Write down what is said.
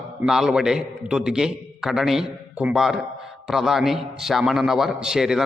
ನಾಲ್ವಡೆ, ದುದ್ಗಿ, ಕಡಣಿ, ಕುಂಬಾರ್, ಪ್ರಧಾನಿ, ಶಾಮಣ್ಣನವರ್ ಸೇರಿದಂತೆ.